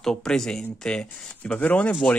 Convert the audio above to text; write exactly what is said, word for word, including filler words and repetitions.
Presente. Mio Paperone vuole.